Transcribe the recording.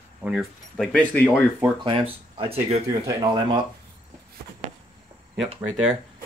On your, like basically all your fork clamps, I'd say go through and tighten all them up. Yep, right there.